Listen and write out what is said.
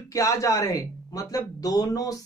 क्या जा रहे हैं, मतलब दोनों।